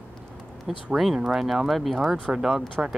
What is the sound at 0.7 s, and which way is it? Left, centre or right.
Speech, centre.